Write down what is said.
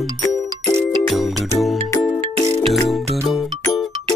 (no speech)